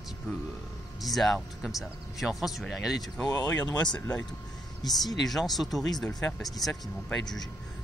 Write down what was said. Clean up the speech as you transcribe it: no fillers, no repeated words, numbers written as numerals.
Petit peu bizarre, ou truc comme ça. Et puis en France, tu vas les regarder, tu vas faire: oh, regarde-moi celle-là et tout. Ici, les gens s'autorisent de le faire parce qu'ils savent qu'ils ne vont pas être jugés.